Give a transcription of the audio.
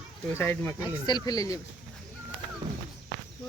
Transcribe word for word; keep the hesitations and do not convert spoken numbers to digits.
તું સાઈડમાં. સેલ્ફી લઈ લે.